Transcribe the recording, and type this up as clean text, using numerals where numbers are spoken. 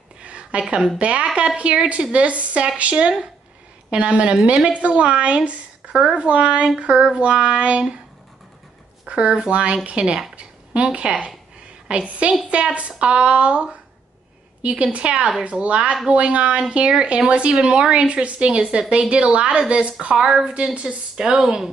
I come back up here to this section and I'm going to mimic the lines, curve line, curve line, curve line, connect. Okay, I think that's all. You can tell there's a lot going on here, and what's even more interesting is that they did a lot of this carved into stone.